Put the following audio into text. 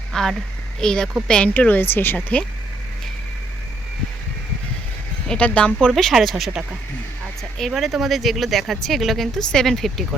আর এই দেখো প্যান্টও রয়েছে এর সাথে। এটার দাম পড়বে 650 টাকা। আচ্ছা, এবারে তোমাদের যেগুলো দেখাচ্ছি এগুলো কিন্তু 750 করে।